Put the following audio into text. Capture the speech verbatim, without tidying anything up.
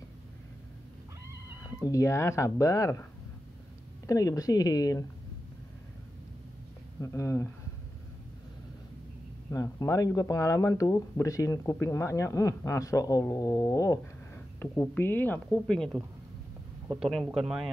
Iya, sabar. Ini kan lagi dibersihin. Mm-mm. Nah, kemarin juga pengalaman tuh bersihin kuping emaknya. Hmm, Masya Allah. Tuh kuping, apa kuping itu? Kotornya bukan main.